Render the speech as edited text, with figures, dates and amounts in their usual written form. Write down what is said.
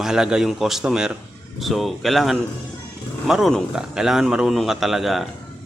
Mahalaga yung customer. So, kailangan marunong ka. Kailangan marunong ka talaga.